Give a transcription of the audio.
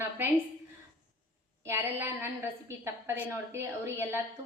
Friends, ಯಾರೆಲ್ಲ ನನ್ನ recipe ತಪ್ಪದೆ ನೋಡ್ತೀರಿ ಅವರಿಗೆಲ್ಲ.